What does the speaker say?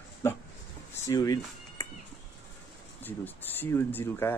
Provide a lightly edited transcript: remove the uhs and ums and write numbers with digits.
ल, see you in Jiluka.